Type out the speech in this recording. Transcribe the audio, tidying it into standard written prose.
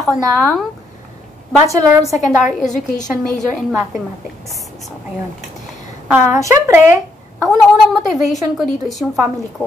Ako ng Bachelor of Secondary Education, major in Mathematics. So, ayun. Syempre, ang una-unang motivation ko dito is yung family ko.